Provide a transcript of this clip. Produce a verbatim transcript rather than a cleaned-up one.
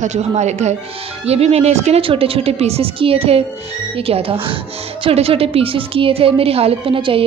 था जो हमारे घर। ये भी मैंने इसके ना छोटे छोटे पीसेस किए थे। ये क्या था, छोटे छोटे पीसेस किए थे। मेरी हालत पे ना चाहिए।